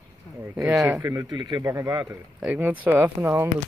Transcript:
Oh, ze heeft natuurlijk geen warm water. Ik moet zo even een handdoek.